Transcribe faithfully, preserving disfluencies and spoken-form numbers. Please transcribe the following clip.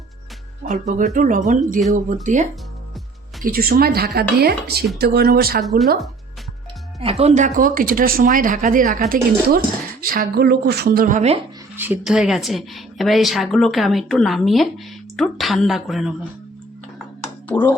অল্প করে একটু লবণ দিয়ে দেবো উপর দিয়ে। কিছু সময় ঢাকা দিয়ে সিদ্ধ করে নেবো শাকগুলো। এখন দেখো কিছুটা সময় ঢাকা দিয়ে রাখাতে কিন্তু শাকগুলো খুব সুন্দরভাবে সিদ্ধ হয়ে গেছে। এবার এই শাকগুলোকে আমি একটু নামিয়ে একটু ঠান্ডা করে নেব। পুরো।